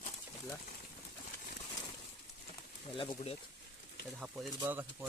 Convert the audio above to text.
आपला याला पकडूयात. त्यात हा पळेल बघ कसा.